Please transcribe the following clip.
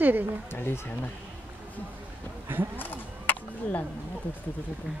对的呢。来利钱呢？冷啊，对对对对对。